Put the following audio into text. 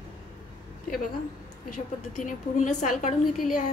हे बघा, अशा पद्धतीने पूर्ण साल काढून घेतलेली आहे.